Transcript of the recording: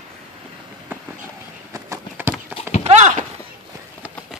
Ah!